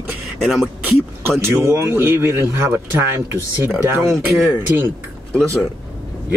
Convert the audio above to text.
And I'm gonna keep continuing. You won't even have a time to sit down and think. Listen.